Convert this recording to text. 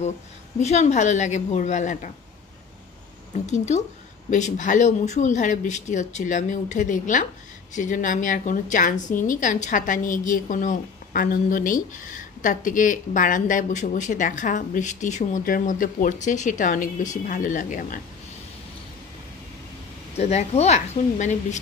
ভীষণ ভালো লাগে ভোরবেলাটা। কিন্তু বেশ ভালো মুষলধারে বৃষ্টি হচ্ছিল, আমি উঠে দেখলাম, সেজন্য আমি আর কোনো চান্স নিইনি, কারণ ছাতা নিয়ে গিয়ে কোনো আনন্দ নেই। তার থেকে বারান্দায় বসে বসে দেখা বৃষ্টি সমুদ্রের মধ্যে পড়ছে, সেটা অনেক বেশি ভালো লাগে আমার। তো দেখো এখন মানে বৃষ্টি।